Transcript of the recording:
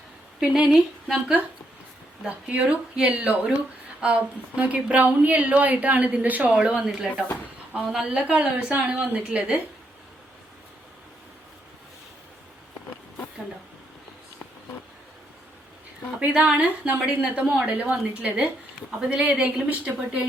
പിന്നെ ഇനി നമുക്ക് ഈ ഒരു യെല്ലോ, ഒരു നോക്കി ബ്രൗൺ യെല്ലോ ആയിട്ടാണ് ഇതിന്റെ ഷോള് വന്നിട്ടുള്ളത് കേട്ടോ. നല്ല കളേഴ്സാണ് വന്നിട്ടുള്ളത് കണ്ടോ. അപ്പൊ ഇതാണ് നമ്മുടെ ഇന്നത്തെ മോഡൽ വന്നിട്ടുള്ളത്. അപ്പൊ ഇതിൽ ഏതെങ്കിലും ഇഷ്ടപ്പെട്ടു.